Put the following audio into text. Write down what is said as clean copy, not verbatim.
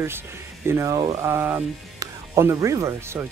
You know, on the river. So.